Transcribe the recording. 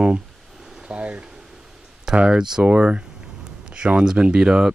Home. Tired. Tired, sore. Sean's been beat up.